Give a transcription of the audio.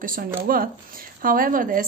On your worth. However, there's